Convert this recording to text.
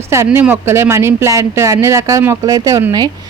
అన్ని మొక్కలే, money plant, అన్ని రకాల మొక్కలు అయితే ఉన్నాయి.